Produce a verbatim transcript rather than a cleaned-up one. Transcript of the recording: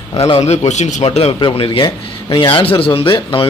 அதனால் வந்து கொஸ்டின்ஸ் மட்டும் தான் ப்ரிப்பேர் பண்ணியிருக்கேன். நீங்கள் ஆன்சர்ஸ் வந்து நம்ம.